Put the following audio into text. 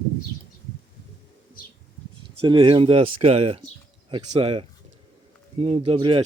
Це легенда Аксая. Ну, добряче.